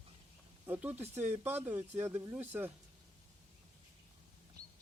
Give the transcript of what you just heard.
Отут із цієї падалиці я дивлюся.